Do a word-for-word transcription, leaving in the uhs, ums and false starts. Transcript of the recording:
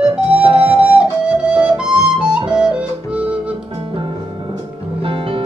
(no speech)